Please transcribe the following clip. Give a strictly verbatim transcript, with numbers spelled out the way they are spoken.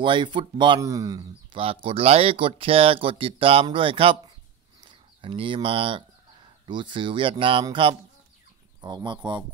วยฟุตบอล ฝากกดไลค์กดแชร์กดติดตามด้วยครับ อันนี้มาดูสื่อเวียดนามครับ ออกมาขอบ